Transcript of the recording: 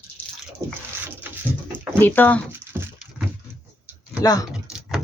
Dito. La.